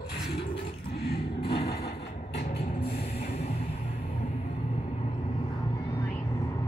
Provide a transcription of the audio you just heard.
Nice.